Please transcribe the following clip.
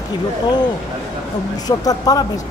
Aqui, viu? O senhor está de parabéns.